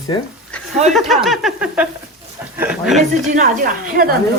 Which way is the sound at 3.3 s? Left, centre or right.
Right.